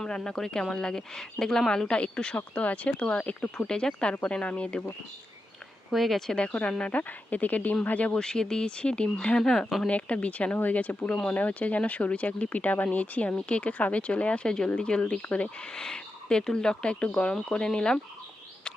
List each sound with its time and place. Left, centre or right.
0.0 s speech: centre
5.9 s speech: centre
6.4 s speech: centre
8.2 s speech: centre
9.8 s speech: left